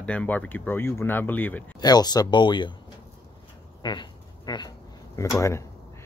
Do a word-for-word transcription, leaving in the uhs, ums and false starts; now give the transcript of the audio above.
Goddamn barbecue, bro. You will not believe it. El Cebolla. Mm, mm. Let me go ahead and.